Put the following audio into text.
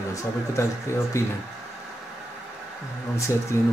A ver qué tal, qué opinan. Vamos a ir adquiriendo.